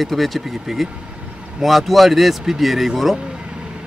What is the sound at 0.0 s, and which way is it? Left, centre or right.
A man's voice, centre.